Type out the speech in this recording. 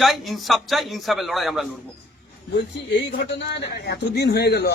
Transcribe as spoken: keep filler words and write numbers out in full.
চাই, ইনসাফ চাই, ইনসাফের লড়াই আমরা লড়বো। বলছি, এই ঘটনার এতদিন হয়ে গেল।